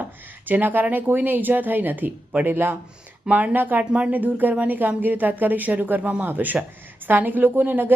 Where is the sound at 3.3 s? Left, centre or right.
Right.